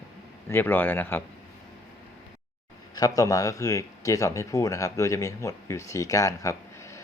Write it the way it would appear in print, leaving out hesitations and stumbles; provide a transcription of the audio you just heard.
เรียบร้อยแล้วนะครับ ครับต่อมาก็คือเกสรเพศผู้นะครับ โดยจะมีทั้งหมดอยู่ 4 ก้านครับ